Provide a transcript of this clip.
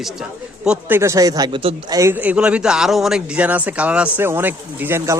প্রত্যেকটা শাড়ি থাকবে। তো এগুলোর ভিতরে আরো অনেক ডিজাইন আছে, কালার আছে, অনেক ডিজাইন কালার।